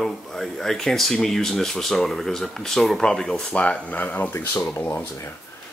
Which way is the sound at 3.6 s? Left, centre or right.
Left.